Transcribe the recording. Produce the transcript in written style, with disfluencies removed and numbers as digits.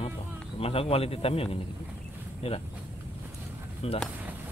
Apa? Mas aku quality time yang ini. Ya lah. Entah.